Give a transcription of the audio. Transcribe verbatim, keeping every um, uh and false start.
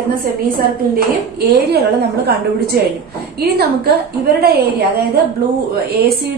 Semi സർക്കിളിന്റെയും ഏരിയകൾ നമ്മൾ കണ്ടുപിടിച്ചു കഴിഞ്ഞു. ഇനി നമുക്ക് ഇവരുടെ ഏരിയ, അതായത് blue A C.